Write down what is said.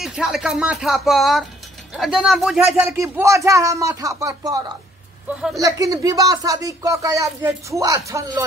छल के माथा पर जेना बुझै छल कि बोझा है माथा पर पड़ल, लेकिन विवाह शादी कऽ के आब जे छुआ छन लऽ।